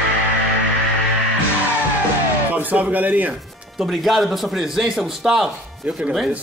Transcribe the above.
Salve, salve, galerinha. Muito obrigado pela sua presença, Gustavo. Eu que agradeço.